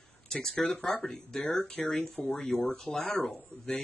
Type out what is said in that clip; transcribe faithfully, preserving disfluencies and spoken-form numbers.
takes care of the property. They're caring for your collateral. They